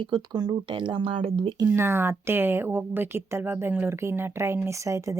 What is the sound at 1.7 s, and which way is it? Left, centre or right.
Speech, right.